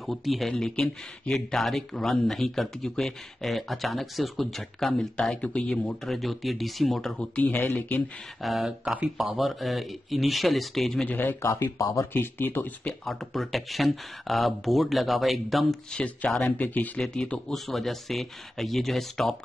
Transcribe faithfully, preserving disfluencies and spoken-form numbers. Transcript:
होती है, लेकिन ये डायरेक्ट रन नहीं करती क्योंकि अचानक से उसको झटका मिलता है, क्योंकि ये मोटर जो होती है D C motor होती है, लेकिन काफ़ी power initial stage में जो है काफ़ी पावर खींचती है। तो इस पे auto protection board लगा हुआ है, एकदम चार एम्पियर खींच लेती है, तो उस वजह से ये जो है स्टॉप।